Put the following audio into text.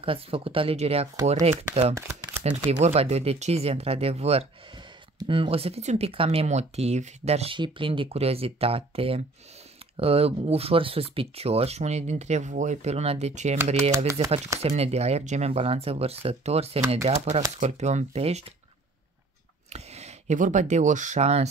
Că ați făcut alegerea corectă, pentru că e vorba de o decizie, într-adevăr. O să fiți un pic cam emotivi, dar și plini de curiozitate, ușor suspicioși. Unii dintre voi pe luna decembrie aveți de face cu semne de aer, Gemeni, Balanță, Vărsător, semne de apă, Scorpion, Pești. E vorba de o șansă.